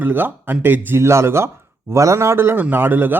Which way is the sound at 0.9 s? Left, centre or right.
Right.